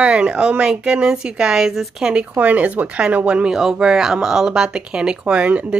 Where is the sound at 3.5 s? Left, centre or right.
Centre.